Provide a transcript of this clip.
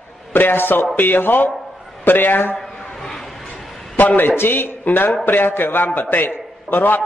ព្រះសុពាហុ ព្រះបណ្ឌជី និងព្រះកវម្បតិ។ រដ្ឋ។